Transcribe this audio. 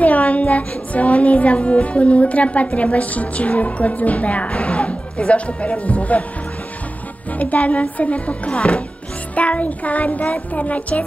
I onda se oni zavuku unutra pa trebaš ići kod zubara. I zašto peremo zube? Da nam se ne pokvare. Stavim kalendar na.